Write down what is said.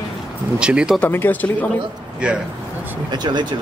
¿Un chilito también quieres chilito, amigo? Yeah. Échale, échale.